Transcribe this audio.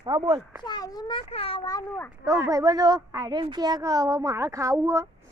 હા, બોલ. શાયરીમાં ખાવાનું. તો ભાઈબંધો, આયરો એમ કહે કે હવે મારે ખાવું હે.